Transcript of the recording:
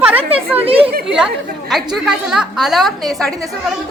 परत नेसवली तिला. ॲक्च्युली काय झालं, आल्यावर साडी नेसवली, मला.